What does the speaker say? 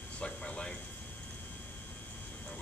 Select my length, select my